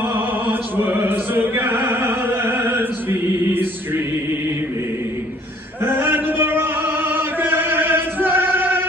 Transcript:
Were so gallantly streaming, and the rockets